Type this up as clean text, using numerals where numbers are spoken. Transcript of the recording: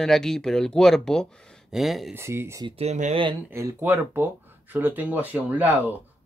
Aquí, pero el cuerpo, si ustedes me ven, el cuerpo yo lo tengo hacia un lado.